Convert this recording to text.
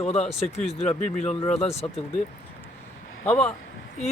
O da 800 lira, 1 milyon liradan satıldı. Ama